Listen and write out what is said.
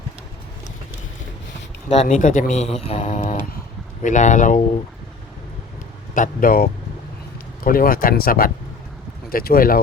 ด้านนี้ก็จะมี เวลาเรา ตัดดอก เขาเรียกว่ากันสะบัด มันจะช่วยเรา